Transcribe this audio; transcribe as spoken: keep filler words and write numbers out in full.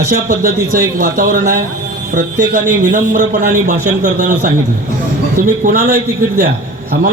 अशा पद्धतीचं एक वातावरण आहे. प्रत्येकाने विनम्रपणाने भाषण करताना सांगितलं, तुम्ही कोणालाही तिकीट द्या, आम्हाला.